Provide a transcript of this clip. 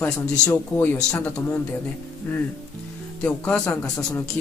ぱりその自傷行為をしたんだと思うんだよね。うん。で、お母さんがさ、その